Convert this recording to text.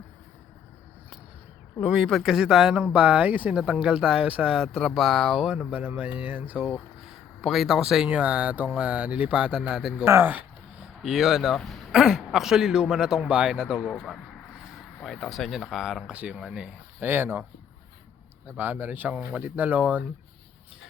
Lumipat kasi tayo ng bahay kasi natanggal tayo sa trabaho. Ano ba naman yan? So, pakita ko sa inyo itong nilipatan natin. Go. Yun, no? Actually, luma na tong bahay na to, go, ma'am. Pakita ko sa inyo, nakaharang kasi yung ano eh. Ayan, no? Diba? Meron siyang maliit na lawn.